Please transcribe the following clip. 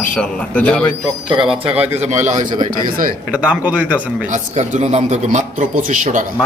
মাশাআল্লাহ। তো জুয়েল ভাই টকটকা বাচ্চা খাওয়াইতেছে, ময়লা হয়েছে ভাই, ঠিক আছে। এটা দাম কত দিতেছেন ভাই? আজকের জন্য দাম থাকবে মাত্র 2500 টাকা।